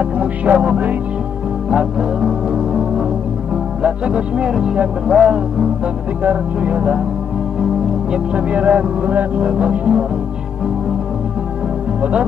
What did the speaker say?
Musiało być, a to dlaczego śmierć jak drwal, to gdy karczuje las, nie przebiera, które drzewo ściąć. Podobnie.